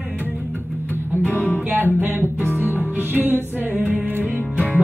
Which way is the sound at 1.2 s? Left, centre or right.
Left.